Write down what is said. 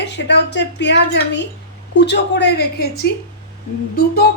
সেটা হচ্ছে পেঁয়াজ আমি কুচো করে রেখেছি, দুটো।